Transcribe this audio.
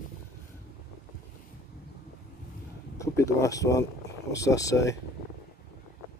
Could be the last one. What's that say?